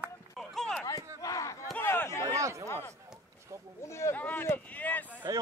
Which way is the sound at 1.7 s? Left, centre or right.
Left.